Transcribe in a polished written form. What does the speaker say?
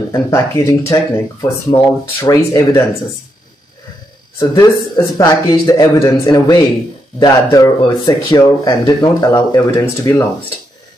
And packaging technique for small trace evidences. So this is packaged the evidence in a way that they were secure and did not allow evidence to be lost.